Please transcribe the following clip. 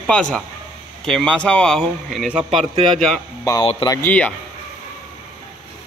Pasa? Que más abajo, en esa parte de allá, va otra guía.